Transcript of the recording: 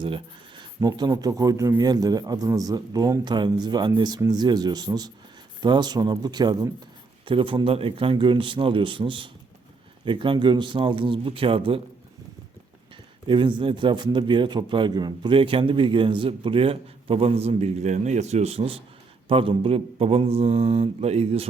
Nokta nokta koyduğum yerlere adınızı, doğum tarihinizi ve anne isminizi yazıyorsunuz. Daha sonra bu kağıdın telefondan ekran görüntüsünü alıyorsunuz. Ekran görüntüsünü aldığınız bu kağıdı evinizin etrafında bir yere toprağa gömün. Buraya kendi bilgilerinizi, buraya babanızın bilgilerini yazıyorsunuz. Pardon, buraya babanızla ilgili.